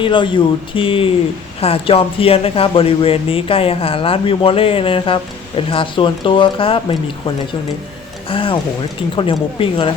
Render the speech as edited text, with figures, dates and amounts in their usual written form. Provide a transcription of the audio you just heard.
นี่เราอยู่ที่หาดจอมเทียนนะครับ บริเวณนี้ใกล้อาหารร้านวิวมอเล่เลยนะครับ เป็นหาดส่วนตัวครับ ไม่มีคนเลยช่วงนี้ อ้าวโหกินข้าวเหนียวหมูปิ้งแล้วนะ